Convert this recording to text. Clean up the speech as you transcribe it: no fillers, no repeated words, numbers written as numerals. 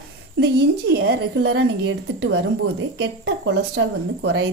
இந்த இஞ்சியை ரெகுலராக நீங்கள் எடுத்துகிட்டு வரும்போது கெட்ட கொலஸ்ட்ரால் வந்து குறையுது.